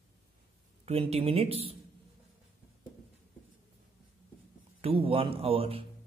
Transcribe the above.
20 minutes to 1 hour.